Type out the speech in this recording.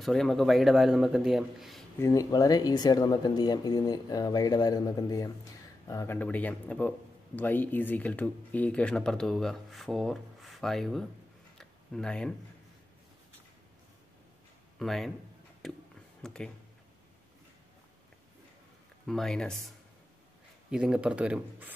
Sorry, നമുക്ക് വൈയുടെ value നമുക്ക് എന്ത് ചെയ്യാം? ഇതിന് വളരെ ഈസി ആയിട്ട് നമുക്ക് എന്ത് ചെയ്യാം? ഇതിന് വൈയുടെ വാല്യൂ നമുക്ക് എന്ത് ചെയ്യാം? കണ്ടുപിടിക്കാം. അപ്പോൾ Y is equal to ഈ ഇക്വേഷൻ അപ്പുറത്ത് പോവുക, 4 5 9 9 2. ഓക്കെ, മൈനസ് ഇതിങ്ങപ്പുറത്ത് വരും.